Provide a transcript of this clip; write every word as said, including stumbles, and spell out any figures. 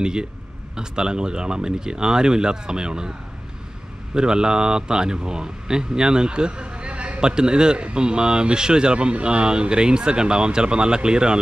എനിക്ക് ആ സ്ഥലങ്ങൾ കാണാം. എനിക്ക് ആരുമില്ലാത്ത സമയമാണത്. ഇതൊരു വല്ലാത്ത അനുഭവമാണ്. ഏ ഞാൻ നിങ്ങൾക്ക് പറ്റുന്ന ഇത് ഇപ്പം വിഷ്വൽ ചിലപ്പം ഗ്രെയിൻസൊക്കെ ഉണ്ടാവാം, ചിലപ്പോൾ നല്ല ക്ലിയർ കാണില്ല.